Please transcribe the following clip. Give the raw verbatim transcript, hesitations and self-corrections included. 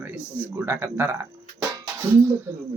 Rice ಕುಡಕತ್ತಾರ.